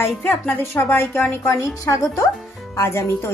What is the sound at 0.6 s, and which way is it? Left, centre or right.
A woman's voice, left.